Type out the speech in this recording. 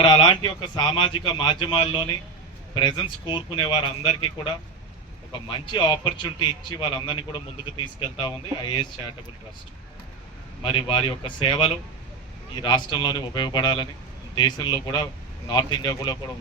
అలాంటి ఒక సామాజిక మాధ్యమాల్లోని ప్రెజెన్స్ కోరుకునే వారందరికీ కూడా ఒక మంచి ఆపర్చునిటీ ఇచ్చి వాళ్ళందరినీ కూడా ముందుకు తీసుకెళ్తా ఉంది IAS charitable trust. మరి వారి యొక్క సేవలు ఈ రాష్ట్రంలోనే ఉపయోగపడాలని, దేశంలో కూడా, నార్త్ ఇండియా కూడా.